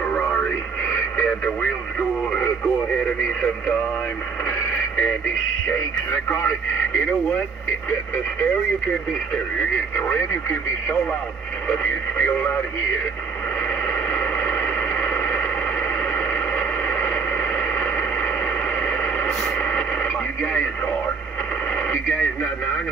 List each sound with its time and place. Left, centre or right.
1.1 s radio: left
9.9 s speech: left
14.1 s a sound: left
18.8 s radio: left
21.9 s speech: left